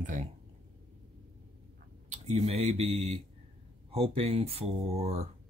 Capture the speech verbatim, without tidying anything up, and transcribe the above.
Thing. You may be hoping for